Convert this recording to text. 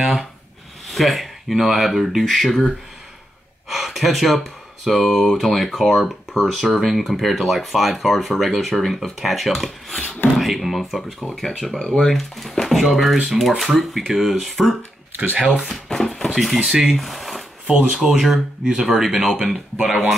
Now, okay, you know I have the reduced sugar ketchup, so it's only a carb per serving compared to like 5 carbs for a regular serving of ketchup. I hate when motherfuckers call it ketchup, by the way. Strawberries, some more fruit because health, CTC. Full disclosure, these have already been opened, but I want